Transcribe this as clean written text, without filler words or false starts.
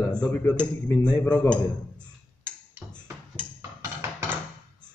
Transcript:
Do Biblioteki Gminnej w Rogowie.